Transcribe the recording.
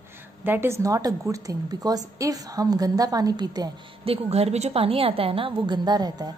That is not a good thing, because if हम गंदा पानी पीते हैं, देखो घर में जो पानी आता है ना वो गंदा रहता है।